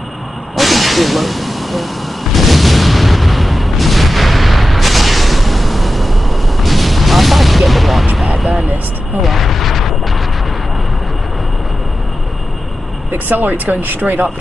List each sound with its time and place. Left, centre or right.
0.6 s hiss: centre
2.3 s boom: centre
8.4 s a sound: centre
13.3 s speech: right